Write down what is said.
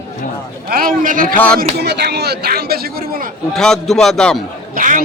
দাম বেশি করব না। উঠা ডুবা দাম। দাম।